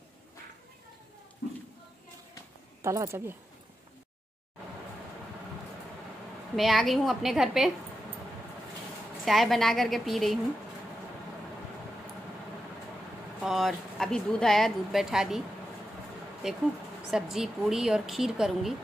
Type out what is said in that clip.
ताला बचा भी है। मैं आ गई हूँ अपने घर पे, चाय बना करके पी रही हूँ। और अभी दूध आया, दूध बैठा दी। देखूँ सब्जी, पूड़ी और खीर करूँगी।